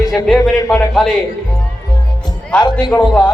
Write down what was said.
છે. 2 મિનિટ માટે ખાલી આરતી ગણો તો.